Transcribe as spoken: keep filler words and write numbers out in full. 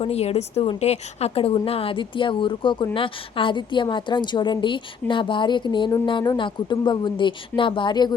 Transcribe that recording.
ఏడుస్తూ ఉంటే అక్కడ ఉన్న ఆదిత్య ఊరుకోకున్న ఆదిత్య మాత్రం చూడండి, నా భార్యకు నేనున్నాను, నా కుటుంబం ఉంది, నా భార్య.